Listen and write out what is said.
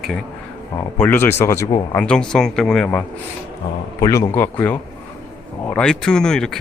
이렇게 벌려져 있어가지고 안정성 때문에 아마 벌려놓은 것 같고요. 라이트는 이렇게.